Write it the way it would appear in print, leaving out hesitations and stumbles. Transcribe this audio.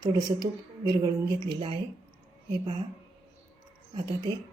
थोडंसं तूप विरघळून घेतलेलं आहे. हे पहा, आता ते.